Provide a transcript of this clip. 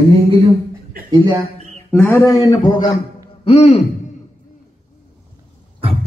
എന്നെങ്കിലും ഇല്ല, നാരായണ പോകാം.